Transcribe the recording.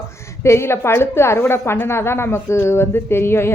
தெரியல. பழுத்து அறுவடை பண்ணுனா தான் நமக்கு வந்து தெரியும்.